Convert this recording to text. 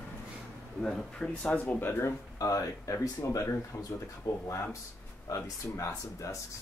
And then a pretty sizable bedroom. Every single bedroom comes with a couple of lamps, these two massive desks.